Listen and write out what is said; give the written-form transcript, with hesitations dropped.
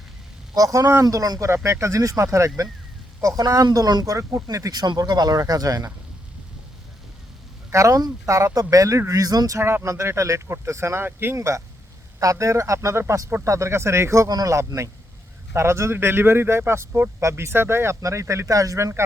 কখনো আন্দোলন করে, আপনি একটা জিনিস মাথায় রাখবেন, কখনো আন্দোলন করে কূটনীতিক সম্পর্ক ভালো রাখা যায় না। কারণ তারা তো ভ্যালিড রিজন ছাড়া আপনাদের এটা লেট করতেছে না, কিংবা তাদের আপনাদের পাসপোর্ট তাদের কাছে রেখেও কোনো লাভ নাই। তারা যদি ডেলিভারি দেয় পাসপোর্ট বা ভিসা দেয়, আপনারা ইতালিতে আসবেন।